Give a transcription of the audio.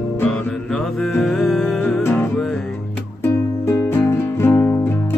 Run another way.